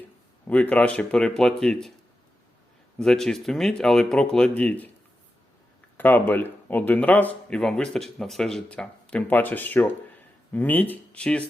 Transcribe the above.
Ви краще переплатіть за чисту мідь, але прокладіть кабель один раз, і вам вистачить на все життя. Тим паче, що мідь чиста.